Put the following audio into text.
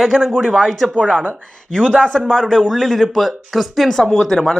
ലേഖനം കൂടി വായിച്ചപ്പോഴാണ് യൂദാസന്മാരുടെ ഉള്ളിലിരിപ്പ് ക്രിസ്ത്യൻ സമൂഹത്തിന്.